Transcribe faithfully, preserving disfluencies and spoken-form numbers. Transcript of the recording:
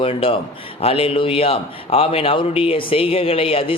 வேண்டும். அல்லேலூயா, ஆமென். அவருடைய செய்கைகளை.